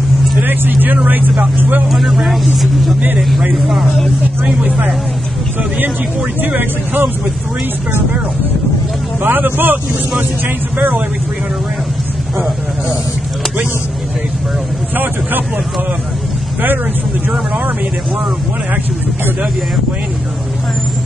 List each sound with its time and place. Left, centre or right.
0.4 s vehicle: right
1.6 s speech: right
1.9 s speech: centre
4.6 s speech: right
6.4 s speech: right
9.2 s speech: right